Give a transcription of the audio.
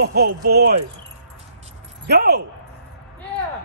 Oh boy. Go! Yeah.